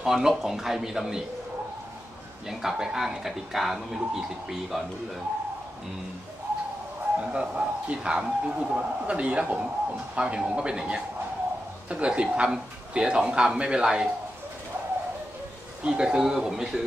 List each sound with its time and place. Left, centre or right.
0.0 s speech: centre
2.4 s speech: centre
7.2 s a man's voice: centre
15.8 s speech: centre